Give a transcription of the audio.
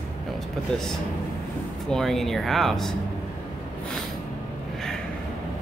Almost put this flooring in your house.